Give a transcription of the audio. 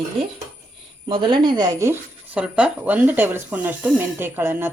ಇಲ್ಲಿ ಮೊದಲನೇದಾಗಿ ಸ್ವಲ್ಪ 1 ಟೇಬಲ್ ಸ್ಪೂನ್ನಷ್ಟು ಮೆಂತ್ಯಕಾಳನ್ನು.